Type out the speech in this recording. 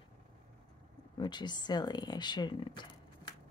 which is silly. I shouldn't.